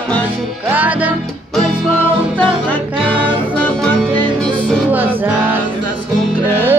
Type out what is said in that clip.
Machucada, mas volta pra casa, batendo suas asas com grande.